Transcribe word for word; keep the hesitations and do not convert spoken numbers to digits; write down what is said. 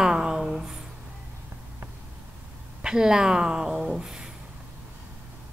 Plough.